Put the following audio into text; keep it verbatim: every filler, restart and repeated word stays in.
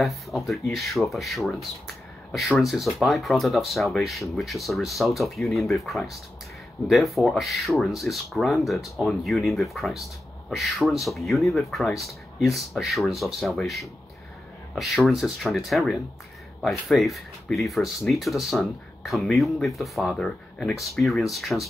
Of the issue of assurance. Assurance is a byproduct of salvation, which is a result of union with Christ. Therefore, assurance is grounded on union with Christ. Assurance of union with Christ is assurance of salvation. Assurance is Trinitarian. By faith, believers knit to the Son, commune with the Father, and experience transformation.